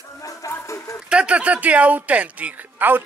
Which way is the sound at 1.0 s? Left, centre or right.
Centre.